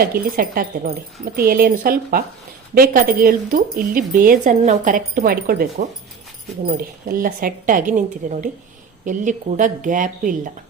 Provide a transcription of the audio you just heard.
ಇಲ್ಲಿ ಸೆಟ್ ಆಗ್ತದೆ ನೋಡಿ. ಮತ್ತು ಎಲೆಯನ್ನು ಸ್ವಲ್ಪ ಬೇಕಾದಾಗ ಎಳೆದು ಇಲ್ಲಿ ಬೇಸನ್ನು ನಾವು ಕರೆಕ್ಟ್ ಮಾಡಿಕೊಳ್ಬೇಕು. ಇದು ನೋಡಿ, ಎಲ್ಲ ಸೆಟ್ಟಾಗಿ ನಿಂತಿದೆ ನೋಡಿ, ಎಲ್ಲಿ ಕೂಡ ಗ್ಯಾಪ್ ಇಲ್ಲ.